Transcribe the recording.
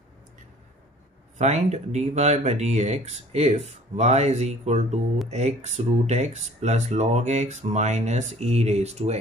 Find dy by dx if y is equal to x root x plus log x minus e raised to